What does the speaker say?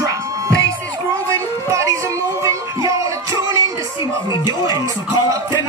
Bass is grooving, bodies are moving. Y'all wanna tune in to see what we doing. So call up the